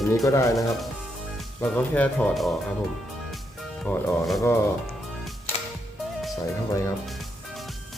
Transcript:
นี้ก็ได้นะครับ เราก็แค่ถอดออกครับผม ถอดออกแล้วก็ ใส่เข้าไปครับ